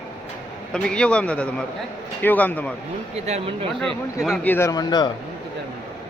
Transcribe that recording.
તમે કયું ગામ દાદા તમારું? કયું ગામ તમારું? મુનકીધાર મંડળ છે. મુનકીધર મંડળ. મુનકીધાર મંડળ.